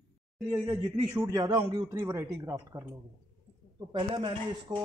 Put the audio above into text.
लिए जितनी शूट ज़्यादा होंगी उतनी वैरायटी ग्राफ्ट कर लोगे। तो पहले मैंने इसको